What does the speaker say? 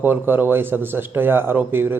अकोलकर वय 67 या आरोपी.